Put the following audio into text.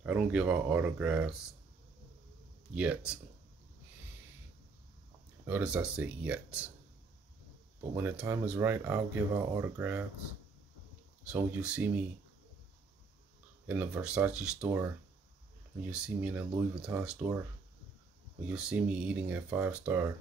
I don't give out autographs yet. Notice I said yet. But when the time is right, I'll give out autographs. So when you see me in the Versace store, when you see me in the Louis Vuitton store, when you see me eating at 5 Star.